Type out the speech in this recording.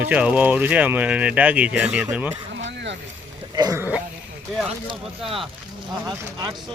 છે, હવાવાળું છે અને ડાગી છે આની અંદરમાં. 850.